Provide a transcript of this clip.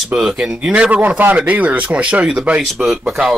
Book, and you're never going to find a dealer that's going to show you the base book because